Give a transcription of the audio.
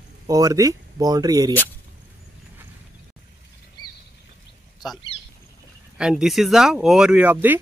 over the boundary area. And this is the overview of the